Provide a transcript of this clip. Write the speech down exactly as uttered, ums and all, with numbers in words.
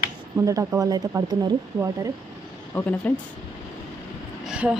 ముందట అక్క వాళ్ళు అయితే పడుతున్నారు వాటర్. ఓకేనా ఫ్రెండ్స్?